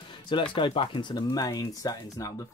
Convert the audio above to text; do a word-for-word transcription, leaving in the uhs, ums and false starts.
So let's go back into the main settings now. The